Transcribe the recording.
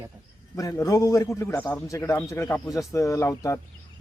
बरं, ह्याला रोग वगैरे कुठले कुठे? आता आमच्याकडे कापूस जास्त लावतात.